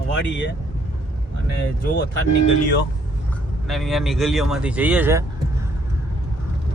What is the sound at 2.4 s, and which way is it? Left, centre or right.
Speech, left.